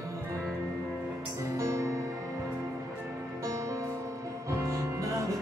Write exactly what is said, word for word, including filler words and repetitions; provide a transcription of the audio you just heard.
Now.